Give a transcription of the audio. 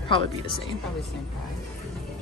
Probably be the same. Probably the same price.